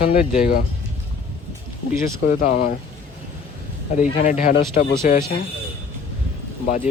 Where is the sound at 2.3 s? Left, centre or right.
Left.